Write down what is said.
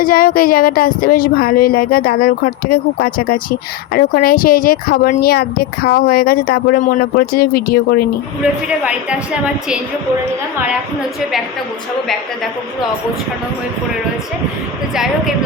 যাই হোক, এই জায়গাটা আসতে বেশ ভালোই লাগে, আর দাদার ঘর থেকে খুব কাছাকাছি। আর ওখানে এসে এই যে খাবার নিয়ে অর্ধেক খাওয়া হয়ে গেছে, তারপরে মনে পড়েছে যে ভিডিও করিনি। ঘুরে ফিরে বাড়িতে আসলে আমার চেঞ্জও করে নিলাম। আর এখন হচ্ছে ব্যাগটা গোছাবো। ব্যাগটা দেখো পুরো অগোছানো হয়ে পড়ে রয়েছে। তো যাই হোক, এই।